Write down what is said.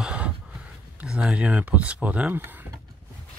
Znajdziemy pod spodem.